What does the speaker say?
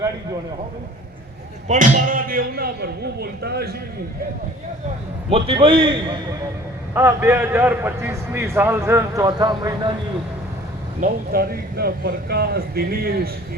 ગાડી જોણે હો ભાઈ. પણ મારા દેવના પ્રભુ બોલતા હશે. મોતીભાઈ, આ 2025ની સાલ છે, ચોથા મહિનાની 9 તારીખના પ્રકાશ દિનેશ.